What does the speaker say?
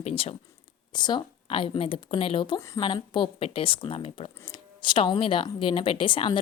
కనిపించవు. సో అవి మెదుపుకునే లోపు మనం పోపు పెట్టేసుకుందాం. ఇప్పుడు స్టవ్ మీద గిన్నె పెట్టేసి అందులో.